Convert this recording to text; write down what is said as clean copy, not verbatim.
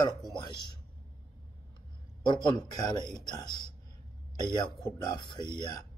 Kuma hayso. War qodobkaana intaas ayaan ku dhaafayaa.